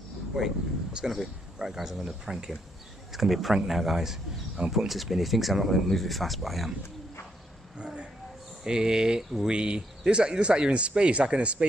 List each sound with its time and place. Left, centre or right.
0.3 s a man's voice: centre
7.7 s a sound: centre
8.6 s speech: centre